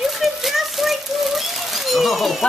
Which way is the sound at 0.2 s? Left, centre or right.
Centre.